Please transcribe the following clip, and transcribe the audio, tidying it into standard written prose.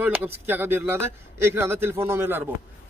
Chiroyli qilib скидка qilib beriladi. Ekranda telefon nomerlari bor.